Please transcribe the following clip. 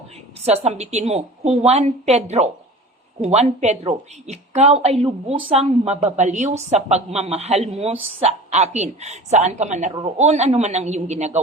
Sasambitin mo, Juan Pedro. Juan Pedro, ikaw ay lubusang mababaliw sa pagmamahal mo sa akin. Saan ka man naroroon, ano man ang iyong ginagawa.